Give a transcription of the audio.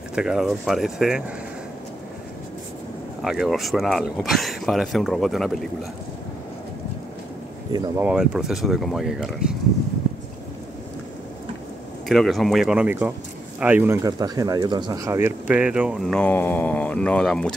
Este cargador parece, a que os suena algo, parece un robot de una película. Y nos vamos a ver el proceso de cómo hay que cargar. Creo que son muy económicos. Hay uno en Cartagena y otro en San Javier, pero no dan mucha.